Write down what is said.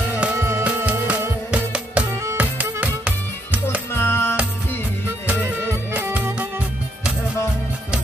꽃만 피네.